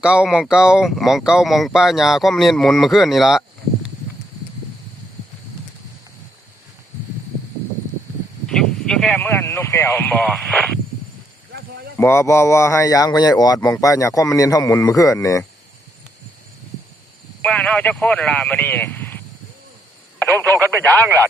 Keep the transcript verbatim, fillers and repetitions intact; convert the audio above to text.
เก่าหมองเก่าหมองเก่าหมองป้าหญ้าคอมมิวนิสต์หมุนเมื่อคืนนี่ละ อยู่อยู่แค่เมื่อนนกแก้วบ่ บ่บ่บ่ให้ยางพ่อใหญ่ออดหมองป้าหญ้าคอมมิวนิสต์เฮาหมุนเมื่อคืนนี่ เมื่อนเฮาจะโค่นลามานี่ สมทบกันไปหยังล่ะ